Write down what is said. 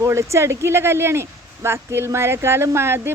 പൊളിച്ചടുക്കില്ല Kalyani. വക്കീൽമാരെക്കാളും.